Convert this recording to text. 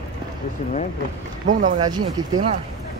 Esse não entra? Vamos dar uma olhadinha o que que tem lá?